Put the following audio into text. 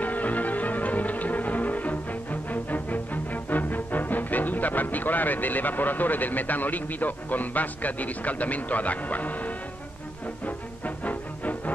Veduta particolare dell'evaporatore del metano liquido con vasca di riscaldamento ad acqua.